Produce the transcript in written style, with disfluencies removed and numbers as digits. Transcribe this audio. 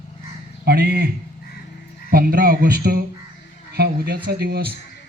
आणि 15 ऑगस्ट हा उद्याचा दिवस.